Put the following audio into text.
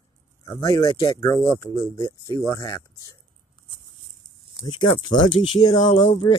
I may let that grow up a little bit, see what happens. It's got fuzzy shit all over it.